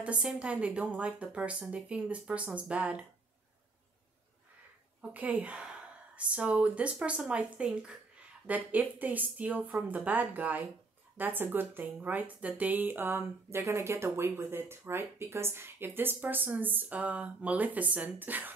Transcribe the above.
At the same time, they don't like the person. They think this person's bad. Okay, so this person might think that if they steal from the bad guy, that's a good thing, right? That they're gonna get away with it, right? Because if this person's maleficent,